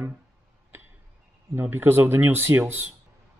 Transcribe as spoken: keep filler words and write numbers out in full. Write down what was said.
you know, because of the new seals.